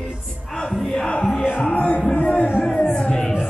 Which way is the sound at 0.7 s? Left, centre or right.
Centre.